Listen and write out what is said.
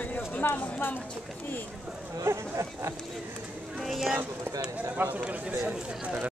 Vamos, vamos, chicas. Sí. Bella.